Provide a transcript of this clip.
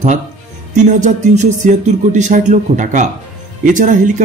অর্থাৎ ৩,৩৭৬ কোটি ৬০ লক্ষ টাকা। এছাড়া হেলিকপ্টার।